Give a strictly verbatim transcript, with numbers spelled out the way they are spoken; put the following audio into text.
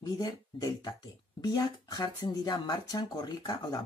bider delta T. Biak jartzen dira martxan korrika, hau da,